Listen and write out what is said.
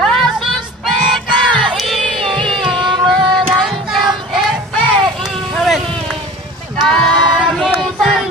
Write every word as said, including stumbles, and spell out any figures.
Kasus P K I mengancam F P I. Kami.